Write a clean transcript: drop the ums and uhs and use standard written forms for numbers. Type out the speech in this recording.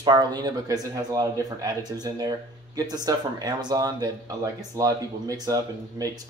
Spirulina because it has a lot of different additives in there. Get the stuff from Amazon that I guess a lot of people mix up and make.